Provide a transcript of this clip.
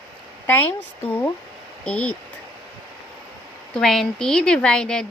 Times 2, 8. 20 divided